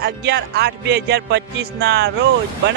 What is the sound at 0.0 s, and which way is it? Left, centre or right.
A man's voice, right.